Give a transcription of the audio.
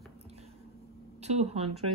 200.